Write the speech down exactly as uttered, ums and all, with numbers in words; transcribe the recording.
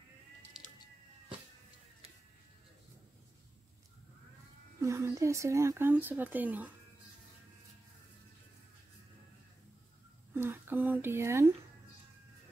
Nah, nanti hasilnya akan seperti ini. Nah, kemudian.